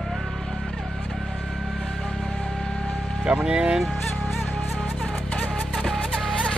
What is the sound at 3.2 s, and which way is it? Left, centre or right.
Speech, centre.